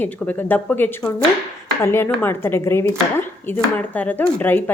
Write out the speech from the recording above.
ಹೆಚ್ಕೋಬೇಕು. ದಪ್ಪಗೆ ಹೆಚ್ಕೊಂಡು ಪಲ್ಯನೂ ಮಾಡ್ತಾರೆ ಗ್ರೇವಿ ಥರ. ಇದು ಮಾಡ್ತಾ ಇರೋದು ಡ್ರೈ.